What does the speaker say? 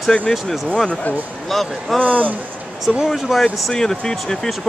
Technician is wonderful. Love it. Love it, love it. So what would you like to see in the future? In future